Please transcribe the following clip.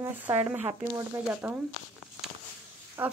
मैं साइड में happy mode में जाता हूँ।